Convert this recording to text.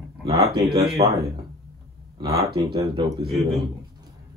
Nah, I think that's fire. Nah, I think that's dope as hell.